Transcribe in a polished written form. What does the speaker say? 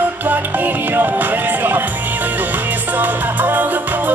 Block in your way. You're a pretty little whistle on the.